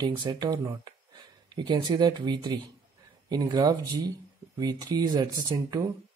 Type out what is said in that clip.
Set or not. You can see that V3 in graph G, V3 is adjacent to